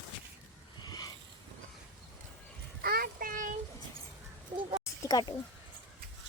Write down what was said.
சுற்றி காட்டு.